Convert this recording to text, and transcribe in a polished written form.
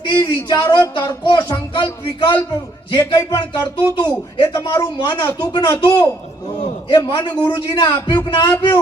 વિચારો, તર્કો, સંકલ્પ, વિકલ્પ જે કંઈ પણ કરતું હતું એ તમારું મન હતું કે નતું? એ મન ગુરુજીને આપ્યું કે ના આપ્યું?